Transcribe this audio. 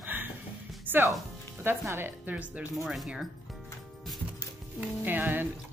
So, but that's not it. There's more in here. And